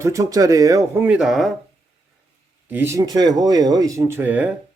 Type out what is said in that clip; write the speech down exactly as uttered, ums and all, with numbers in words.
두 촉짜리예요. 호입니다. 이신초의 호예요. 이신초에.